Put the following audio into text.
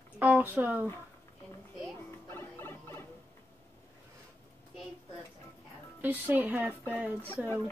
Also, this ain't half bad, so.